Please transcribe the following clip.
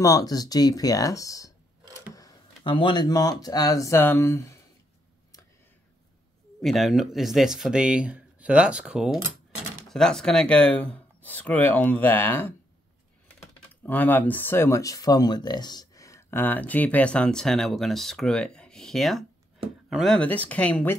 Marked as GPS, and one is marked as, you know, is this for the, so that's cool. So that's going to go screw it on there. I'm having so much fun with this. GPS antenna, we're going to screw it here. And remember, this came with